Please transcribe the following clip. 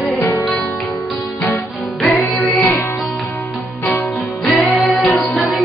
Baby, there's nothing.